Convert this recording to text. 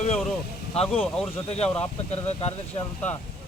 ಅವರು ಹಾಗೂ ಅವ್ರ ಜೊತೆಗೆ ಅವರ ಆಪ್ತ ಕಾರ್ಯದರ್ಶಿಯಾದಂಥ.